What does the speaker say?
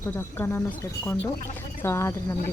ಅಕ್ಕ ನಾನು ಸೇರಿಕೊಂಡು. ಸೊ ಆದರೆ ನಮಗೆ.